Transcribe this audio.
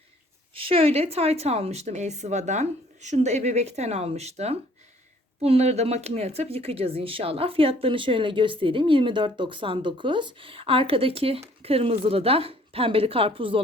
Şöyle tayt almıştım Elsiva'dan. Şunu da Ebebek'ten almıştım. Bunları da makineye atıp yıkayacağız inşallah. Fiyatlarını şöyle göstereyim. 24.99. Arkadaki kırmızılı da pembeli karpuzlu.